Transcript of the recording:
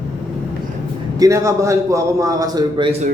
Kinakabahan po ako, mga ka-surprise.